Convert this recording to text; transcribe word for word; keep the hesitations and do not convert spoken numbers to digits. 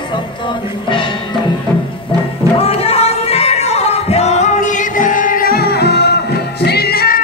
저녁대로 병이 들어.